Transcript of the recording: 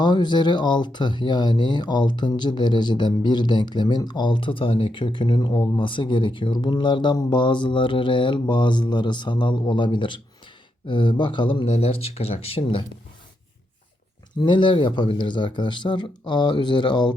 A üzeri 6 yani 6. dereceden bir denklemin 6 tane kökünün olması gerekiyor. Bunlardan bazıları reel, bazıları sanal olabilir. Bakalım neler çıkacak. Şimdi neler yapabiliriz arkadaşlar? A üzeri 6.